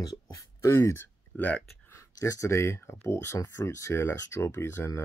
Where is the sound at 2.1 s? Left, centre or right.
Left.